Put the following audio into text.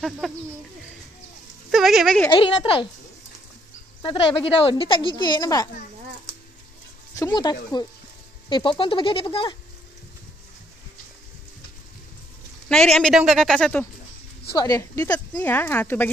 Tu bagi, bagi. Eric nak try. Nak try bagi daun. Dia tak gigit, nampak? Semua takut. Eh, popcorn tu bagi adik pegang lah. Nak Eric ambil daun kat kakak satu. Suap dia. Dia tak ni ah. Ha, tu bagi.